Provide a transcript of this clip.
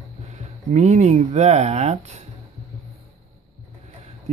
Meaning that the